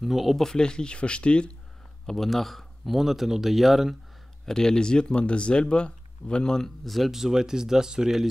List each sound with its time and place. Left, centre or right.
0.0 s speech: centre
0.5 s speech: centre
2.0 s speech: centre
4.5 s speech: centre